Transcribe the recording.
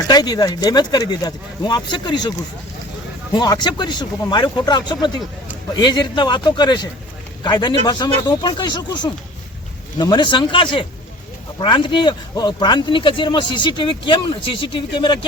હટાવી દીધા છે, ડેમેજ કરી દીધા છે. હું આક્ષેપ કરી શકું છું, હું આક્ષેપ કરી શકું, પણ મારો ખોટો આક્ષેપ નથી. એ જ રીતના વાતો કરે છે કાયદાની ભાષામાં તો હું પણ કહી શકું છું ને. મને શંકા છે, પ્રાંતની કચેરીમાં સીસીટીવી કેમેરા કેમ?